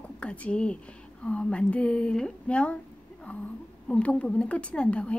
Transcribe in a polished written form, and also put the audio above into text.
코까지 만들면 몸통 부분은 끝이 난다고.